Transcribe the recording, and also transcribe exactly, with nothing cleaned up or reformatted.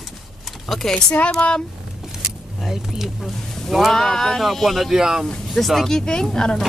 Okay, say hi, Mom. Hi, people. One. One of the, um, the sticky thing? I don't know.